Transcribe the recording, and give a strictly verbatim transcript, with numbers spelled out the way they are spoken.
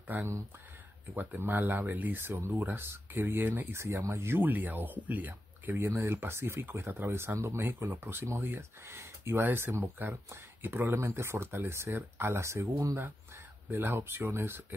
Yucatán, Guatemala, Belice, Honduras, que viene y se llama Julia o Julia, que viene del Pacífico, está atravesando México en los próximos días y va a desembocar y probablemente fortalecer a la segunda de las opciones.